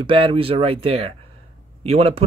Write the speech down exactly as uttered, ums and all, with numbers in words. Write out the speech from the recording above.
Your batteries are right there. You wanna put